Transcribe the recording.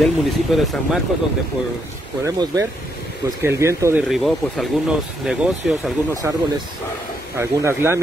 Del municipio de San Marcos, donde pues podemos ver pues que el viento derribó pues algunos negocios, algunos árboles, algunas láminas.